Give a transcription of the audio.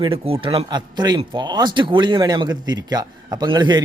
Speed കൂട്ടണം, അത്രയും fast cooling വേണമെങ്കിൽ നമുക്ക് തിരിക്കാം. അപ്പം നിങ്ങൾ.